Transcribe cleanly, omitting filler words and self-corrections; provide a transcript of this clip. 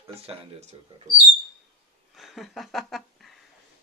Stand അടിച്ചു വെക്കാം കേട്ടോ.